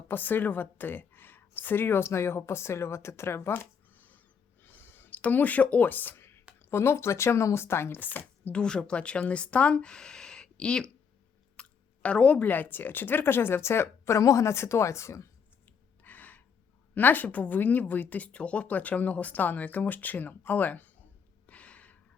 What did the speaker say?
Посилювати, серйозно його посилювати треба. Тому що ось, воно в плачевному стані все. Дуже плачевний стан. І роблять четвірка жезлів — це перемога над ситуацією. Наші повинні вийти з цього плачевного стану якимось чином. Але